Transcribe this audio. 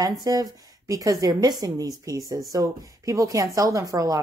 Expensive because they're missing these pieces. So people can't sell them for a lot.